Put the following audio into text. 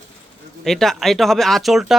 এটা হবে আঁচলটা।